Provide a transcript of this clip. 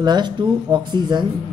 +2 oxygen.